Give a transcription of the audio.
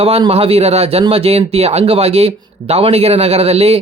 ಭಗವಾನ್ ಮಹಾವೀರರ ಜನ್ಮ ಜಯಂತಿಯ ಅಂಗವಾಗಿ ದಾವಣಗೆರೆ ನಗರದಲ್ಲಿ.